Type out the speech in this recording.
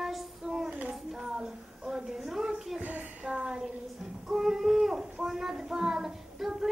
Аж сумно стало, одинокі зостарілись, кому понадбали добра.